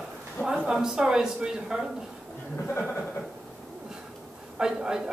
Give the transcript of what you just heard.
I'm sorry, sweetheart. I